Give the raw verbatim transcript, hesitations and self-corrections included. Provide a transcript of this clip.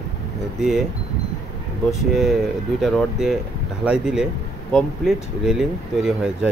দিয়ে বসিয়ে দুইটা রড দিয়ে ঢালাই দিলে কমপ্লিট রেলিং তৈরি হয়ে যায়।